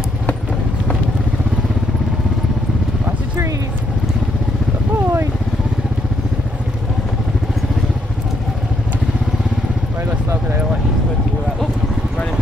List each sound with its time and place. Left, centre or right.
4.9 s vehicle: right